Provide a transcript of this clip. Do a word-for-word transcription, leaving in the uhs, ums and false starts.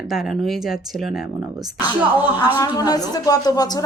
দাঁড়ানোই যাচ্ছিল না, এমন অবস্থা। আমার মনে হচ্ছে যে গত বছর।